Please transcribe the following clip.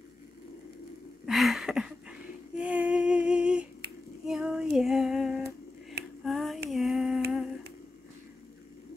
Yay! Oh yeah. Oh yeah.